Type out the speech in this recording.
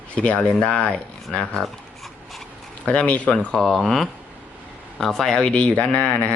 CPL Lens ได้นะครับ ก็จะมีส่วนของ ไฟ LED อยู่ด้านหน้านะฮะ